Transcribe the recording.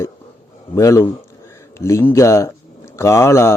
மேலும் லிங்கா, காலா.